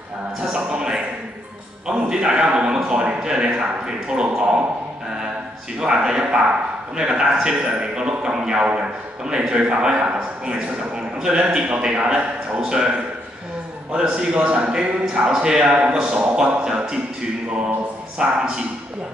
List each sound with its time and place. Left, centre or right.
0.4 s music: right
1.9 s a man's voice: centre
5.8 s a man's voice: centre
11.1 s a man's voice: centre
13.9 s a man's voice: centre
18.1 s a man's voice: centre